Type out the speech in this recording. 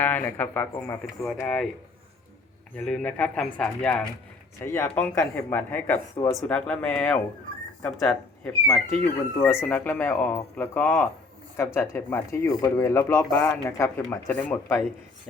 ได้นะครับ ฟักออกมาเป็นตัวได้ อย่าลืมนะครับทำ3อย่างใช้ยาป้องกันเห็บหมัดให้กับตัวสุนัขและแมวกำจัดเห็บหมัดที่อยู่บนตัวสุนัขและแมวออก แล้วก็กำจัดเห็บหมัดที่อยู่บริเวณรอบๆบ้านนะครับ เห็บหมัดจะได้หมดไป